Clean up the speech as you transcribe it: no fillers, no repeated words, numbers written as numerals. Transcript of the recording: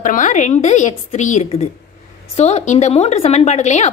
அப்புறமா 2x3 இருக்குது. So இந்த மூன்று சமன்பாடுகளையும்